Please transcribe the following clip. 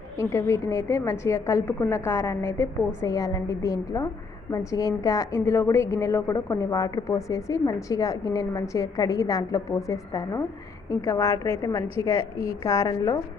ఇంకా వీటిని అయితే మంచిగా కలుపుకున్న కారాన్ని అయితే పోసేయాలండి దీంట్లో మంచిగా. ఇంకా ఇందులో కూడా ఈ గిన్నెలో కూడా కొన్ని వాటర్ పోసేసి మంచిగా గిన్నెని మంచిగా కడిగి దాంట్లో పోసేస్తాను. ఇంకా వాటర్ అయితే మంచిగా ఈ కారంలో.